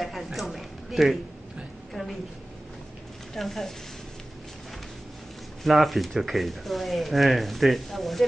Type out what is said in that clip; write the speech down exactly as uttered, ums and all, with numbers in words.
来看更美，对，更立体，这样看，拉平就可以了。对，哎，对。那我这。